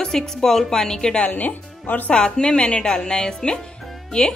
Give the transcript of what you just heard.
6 bowl पानी के डालने और साथ में मैंने डालना है इसमें ये।